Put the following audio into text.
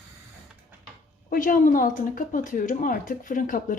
Ocağımın altını kapatıyorum. Artık fırın kapları.